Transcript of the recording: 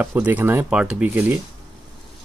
आपको देखना है पार्ट बी के लिए।